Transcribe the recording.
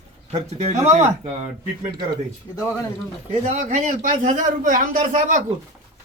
खर्च हा, मामा. ट्रीटमेंट करा द्यायची. हे दवाखान्याला 5,000 रुपये आमदार साहेबाकडून.